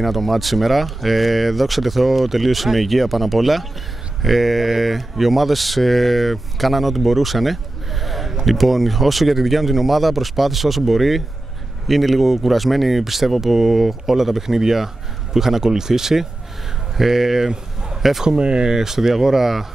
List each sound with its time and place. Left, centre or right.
0.0 s speech: centre
18.4 s speech: right
18.7 s speech: centre